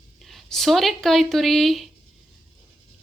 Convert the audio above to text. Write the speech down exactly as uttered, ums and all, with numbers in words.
ಸೋರೆಕಾಯಿ ತುರಿ.